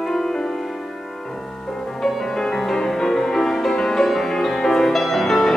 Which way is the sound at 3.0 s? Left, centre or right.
Centre.